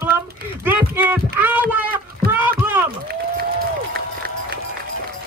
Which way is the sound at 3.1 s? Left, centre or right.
Right.